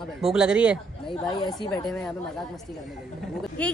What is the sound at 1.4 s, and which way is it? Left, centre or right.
Speech, centre.